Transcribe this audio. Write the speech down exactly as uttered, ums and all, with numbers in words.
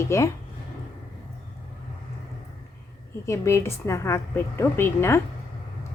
ಹೀಗೆ ಹೀಗೆ ಬೀಡ್ಸ್ನ ಹಾಕಿಬಿಟ್ಟು ಬೀಡನ್ನ.